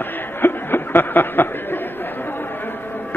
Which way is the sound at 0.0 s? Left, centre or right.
Left.